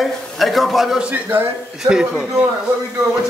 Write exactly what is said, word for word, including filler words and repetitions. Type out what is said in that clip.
Hey, come pop your shit, Dane. Tell me what we doing. What we doing? What